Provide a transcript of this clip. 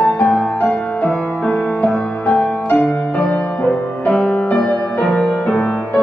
(no speech)